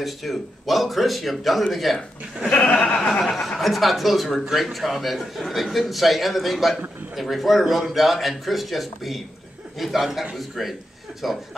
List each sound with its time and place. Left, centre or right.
0.0 s speech: centre
2.5 s a sound: left
3.2 s speech: centre